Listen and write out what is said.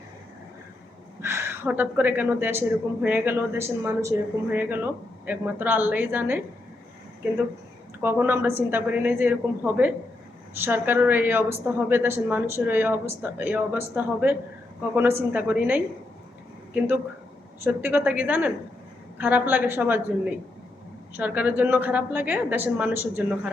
হঠাৎ করে কেন দেশ এরকম হয়ে গেল, দেশের মানুষ এরকম হয়ে গেল, একমাত্র আল্লাহই জানে। কিন্তু কখনো আমরা চিন্তা করি নাই যে এরকম হবে, সরকারেরও এই অবস্থা হবে, দেশের মানুষেরও এই অবস্থা হবে, কখনো চিন্তা করি নাই। কিন্তু সত্যি কথা কি জানেন, খারাপ লাগে সবার জন্যই, সরকারের জন্য খারাপ লাগে, দেশের মানুষের জন্য খারাপ।